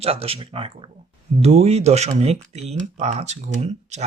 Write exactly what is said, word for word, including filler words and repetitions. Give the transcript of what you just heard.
চার দশমিক নয় করব। দুই দশমিক তিন পাঁচ গুণ চার।